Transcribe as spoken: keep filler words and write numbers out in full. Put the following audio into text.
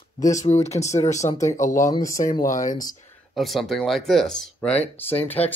This we would consider something along the same lines of something like this, right? Same text.